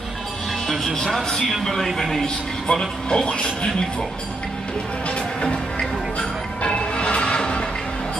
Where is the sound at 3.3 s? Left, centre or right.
Left.